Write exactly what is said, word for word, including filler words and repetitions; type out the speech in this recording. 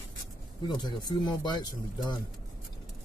We're gonna take a few more bites and be done.